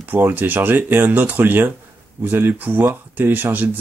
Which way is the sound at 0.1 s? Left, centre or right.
Right.